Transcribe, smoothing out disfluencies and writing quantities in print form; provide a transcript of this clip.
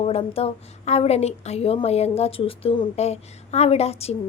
పోవడంతో ఆవిడని అయోమయంగా చూస్తూ ఉంటే ఆవిడ చిన్న.